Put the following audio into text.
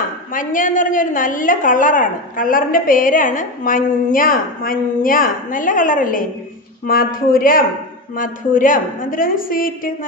മഞ്ഞ എന്ന് പറഞ്ഞ ഒരു നല്ല കളറാണ്. കളറിന്റെ പേരാണ് മഞ്ഞ. മഞ്ഞ നല്ല കളറല്ലേ? മധുരം, മധുരം, മധുരം സ്വീറ്റ്.